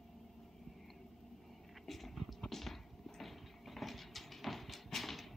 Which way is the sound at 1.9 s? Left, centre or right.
Centre.